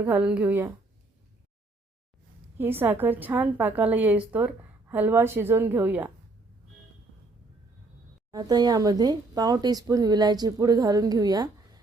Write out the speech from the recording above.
घालून घेऊया. ही साखर छान पाकाला येईस्तोवर हलवा शिजवून घेऊया. आता यामध्ये पाव टीस्पून विलायची पूड घालून घेऊया.